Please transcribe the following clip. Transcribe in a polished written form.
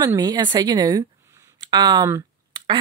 Me and said, you know, I